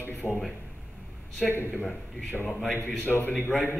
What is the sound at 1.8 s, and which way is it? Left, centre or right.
Speech, left.